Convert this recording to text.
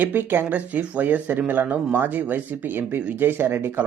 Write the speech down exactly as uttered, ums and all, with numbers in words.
AP Congress chief YS షర్మిలను మాజీ YCP MP Vijayasai Reddy.